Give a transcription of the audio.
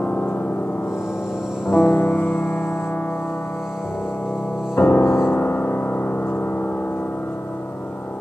(no speech)